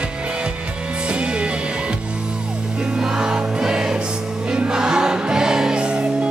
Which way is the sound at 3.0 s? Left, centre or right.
Centre.